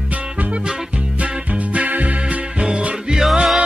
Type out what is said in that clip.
Por Dios.